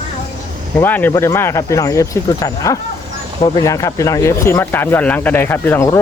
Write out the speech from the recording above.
เมื่อวานนี่บ่ได้มาครับพี่น้อง FC ทุกท่านเอ้า บ่เป็นหยังครับพี่น้อง FC มาตามย้อนหลังก็ได้ครับพี่น้อง